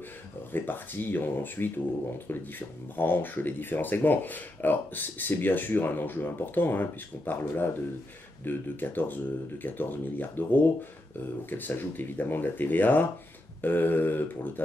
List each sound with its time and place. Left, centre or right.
0.5 s speech: left
3.0 s speech: left